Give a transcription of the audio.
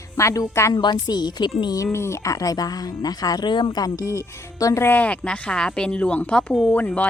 มาดูกันบอนสีคลิปนี้มีอะไรบ้างนะคะ เริ่มกันที่ต้นแรกนะคะ เป็นหลวงพ่อพูนบอ